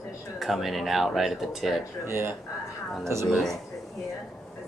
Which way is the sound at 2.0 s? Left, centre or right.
Right.